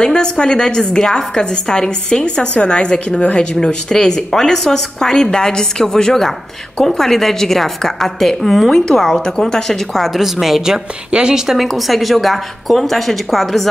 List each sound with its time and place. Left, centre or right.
0.0 s a woman's voice: centre